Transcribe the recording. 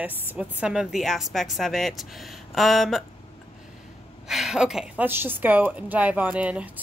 With some of the aspects of it. Okay, let's just go and dive on in.